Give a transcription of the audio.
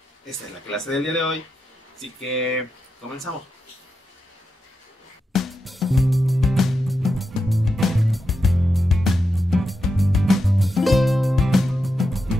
Esta es la clase del día de hoy, así que comenzamos.